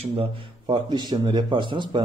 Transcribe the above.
Dışında farklı işlemler yaparsanız.